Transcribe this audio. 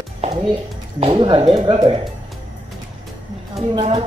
Ini dulu harganya berapa ya?